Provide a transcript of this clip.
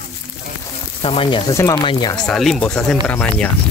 Sta magnà, sta sempre a magnà, sta limbo sta sempre a magnà.